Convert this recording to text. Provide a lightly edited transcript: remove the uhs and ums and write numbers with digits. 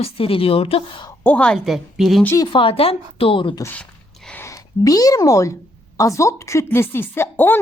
Gösteriliyordu. O halde birinci ifadem doğrudur. 1 mol azot kütlesi ise 10.